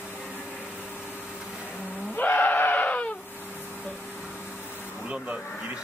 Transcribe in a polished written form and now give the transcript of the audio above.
Buradan da giriş.